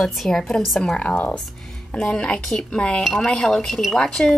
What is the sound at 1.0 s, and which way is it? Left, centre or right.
Speech, centre.